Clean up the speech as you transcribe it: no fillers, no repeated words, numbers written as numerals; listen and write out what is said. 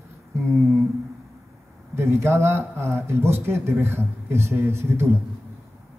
Dedicada a El bosque de Béjar, que se titula.